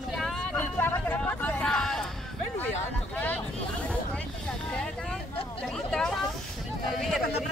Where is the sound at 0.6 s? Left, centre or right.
Left.